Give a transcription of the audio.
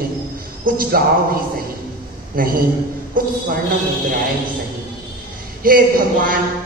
कुछ गांव ही सही, नहीं कुछ स्वर्ण मुद्राएं ही सही। हे भगवान।